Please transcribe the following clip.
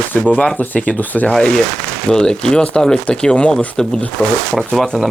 Собівартості, які досягає великі. Його ставлять в такі умови, що ти будеш працювати на.